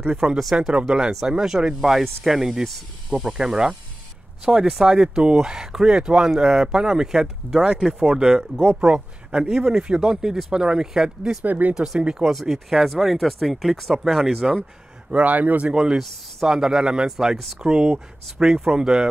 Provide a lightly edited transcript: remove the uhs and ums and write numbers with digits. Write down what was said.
From the center of the lens. I measure it by scanning this GoPro camera. So I decided to create one panoramic head directly for the GoPro, and even if you don't need this panoramic head, this may be interesting because it has very interesting click stop mechanism where I'm using only standard elements like screw, spring from the